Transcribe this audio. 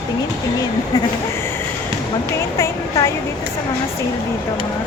Tingin-tingin. Magtingin tayo dito sa mga sale dito, mga.